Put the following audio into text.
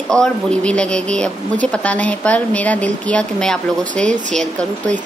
और बुरी भी लगेगी, अब मुझे पता नहीं, पर मेरा दिल किया कि मैं आप लोगों से शेयर करूँ, तो।